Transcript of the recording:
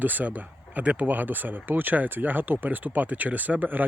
До себе. А де повага до себе? Получається, я готов переступати через себе ради.